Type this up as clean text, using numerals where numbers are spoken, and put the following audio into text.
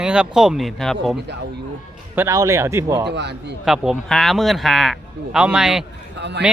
นี่ครับโคมนี่นะครับผม จะเอาอยู่ เพิ่นเอาแล้วที่บอก จะว่าอันที่ ครับผม55,000เอาไหม เอาไหม แม่